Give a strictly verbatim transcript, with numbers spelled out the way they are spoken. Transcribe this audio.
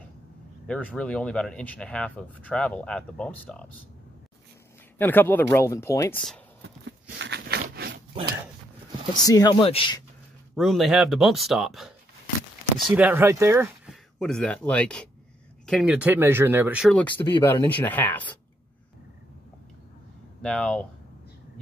There's really only about an inch and a half of travel at the bump stops. And a couple other relevant points. Let's see how much room they have to bump stop. You see that right there? What is that? Like, can't even get a tape measure in there, but it sure looks to be about an inch and a half. Now,